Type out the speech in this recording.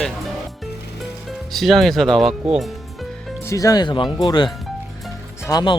시장에서 나왔고, 시장에서 망고를 4만.